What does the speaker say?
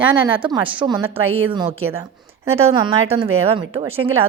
ഞാൻ അതിനകത്ത് മഷ്റൂം ഒന്ന് ട്രൈ ചെയ്ത് നോക്കിയതാണ്. എന്നിട്ടത് നന്നായിട്ടൊന്ന് വേവാൻ വിട്ടു. പക്ഷേങ്കിൽ.